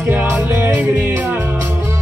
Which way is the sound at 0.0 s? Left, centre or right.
Right.